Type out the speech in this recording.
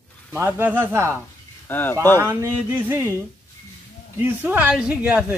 মাতবা চাচা, হ্যাঁ, পানি দিছি, কিছু আইসি গেছে।